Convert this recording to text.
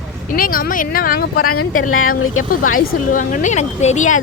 இன்னும் எங்கள் அம்மா என்ன வாங்க போகிறாங்கன்னு தெரில. அவங்களுக்கு எப்போ பாய் சொல்லுவாங்கன்னு எனக்கு தெரியாது.